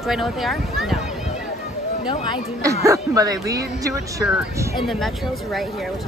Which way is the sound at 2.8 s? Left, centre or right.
Centre.